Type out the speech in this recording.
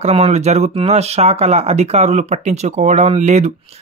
ఆక్రమణలు జరుగుతున్నా శాఖల అధికారులు పట్టించుకోవడం లేదు.